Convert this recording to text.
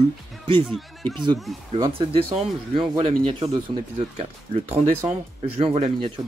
Baiser, épisode 2. Le 27 décembre, je lui envoie la miniature de son épisode 4. Le 30 décembre, je lui envoie la miniature.